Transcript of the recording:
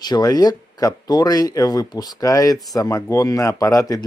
Человек, который выпускает самогонные аппараты.